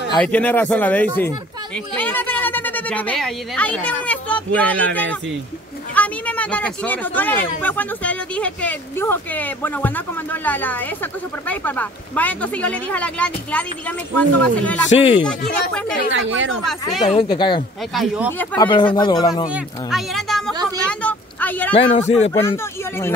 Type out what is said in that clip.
Ahí tiene razón la Daisy. Es que ya ve, ahí dentro. Ahí tengo un stop. Fue la Daisy. A mí me mandaron $500. Fue cuando usted lo dije que dijo que, bueno, Guanaco mandó esa cosa por PayPal, va. Vaya, entonces yo le dije a la Gladys, Gladys, dígame cuánto va a ser lo de la comida. Y después me dice cuánto va a ser. Está bien que caigan. Se cayó. Y después ah, pero es una dólar, no. Ayer andábamos comprando, bueno, sí, después. Y yo le dije,